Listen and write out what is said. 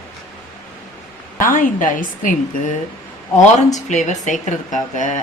நான் இந்த ஐஸ்கிரீமுக்கு orange flavour சேர்க்கறதுக்காக.